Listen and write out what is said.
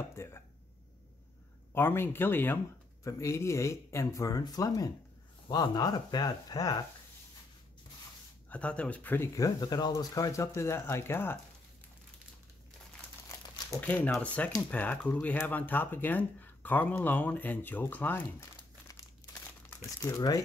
Up there. Armen Gilliam from 88 and Vern Fleming. Wow, not a bad pack. I thought that was pretty good. Look at all those cards up there that I got. Okay, now the second pack. Who do we have on top again? Karl Malone and Joe Kleine. Let's get right